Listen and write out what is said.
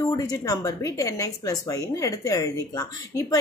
Two digit number be 10x plus ஒய்ன்னு எடுத்து எழுதிக்கலாம். இப்போ.